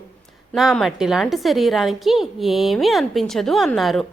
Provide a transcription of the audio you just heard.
నా మట్టిలాంటి శరీరానికి ఏమీ అనిపించదు అన్నారు.